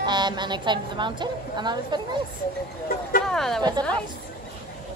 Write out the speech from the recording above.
And I climbed the mountain, and that was very nice. Ah, that was nice.